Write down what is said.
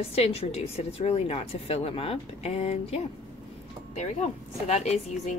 Just to introduce it, it's really not to fill them up. And yeah, there we go. So that is using